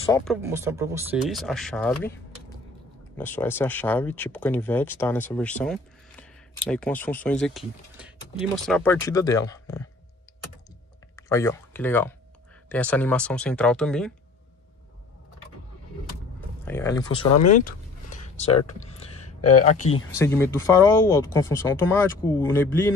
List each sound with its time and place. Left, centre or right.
0.0 s speech: centre
0.3 s speech: centre
3.2 s speech: centre
11.1 s speech: centre
16.6 s speech: centre
17.5 s a sound: left
19.5 s speech: left
20.4 s speech: centre